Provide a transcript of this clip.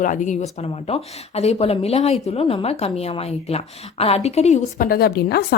அதிகம் யூஸ் பண்ண மாட்டோம். அதே போல் மிளகாய் தூளும் நம்ம கம்மியாக வாங்கிக்கலாம். அடிக்கடி யூஸ் பண்ணுறது அப்படின்னா.